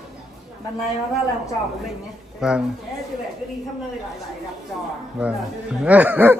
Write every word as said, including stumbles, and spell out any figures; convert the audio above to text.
Lần này hóa ra là học trò của mình nhé. Vâng. Thế thì vậy cứ đi khắp nơi lại lại gặp trò. Vâng.